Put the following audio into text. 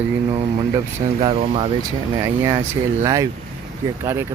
નો મંડપ શણગારવામાં આવે છે અને અહીંયા છે લાઈવ જે કાર્યક્રમ.